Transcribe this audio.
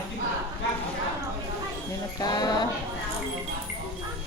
นี่นะคะ